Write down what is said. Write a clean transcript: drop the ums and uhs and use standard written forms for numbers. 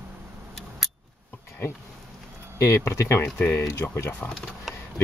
Ok, e praticamente il gioco è già fatto.